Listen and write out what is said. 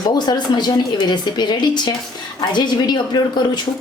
બહુ સરસ મજાની એવી રેસીપી રેડી છે. આજે જ વિડીયો અપલોડ કરું છું.